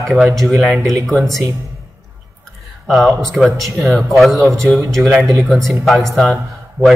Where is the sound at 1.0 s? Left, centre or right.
Centre.